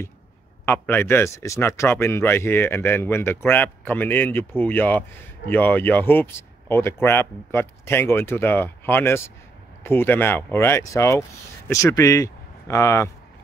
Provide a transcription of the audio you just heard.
Up like this. It's not dropping right here. And then when the crab coming in, you pull your hoops, all the crab got tangled into the harness, pull them out. All right, so it should be.